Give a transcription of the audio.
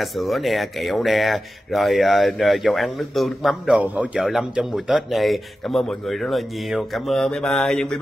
Sữa nè, kẹo nè, rồi dầu ăn, nước tương, nước mắm đồ hỗ trợ Lâm trong mùa Tết này. Cảm ơn mọi người rất là nhiều. Cảm ơn, bye bye nhân viên.